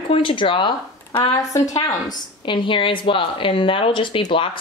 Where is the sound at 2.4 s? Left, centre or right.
Left.